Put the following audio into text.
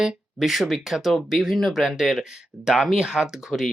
বিশ্ববিখ্যাত বিভিন্ন ব্র্যান্ডের দামি হাত ঘড়ি।